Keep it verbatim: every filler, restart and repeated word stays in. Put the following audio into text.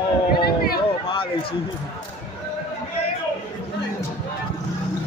No, male, sì.